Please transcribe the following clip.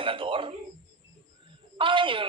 Senador? Ayon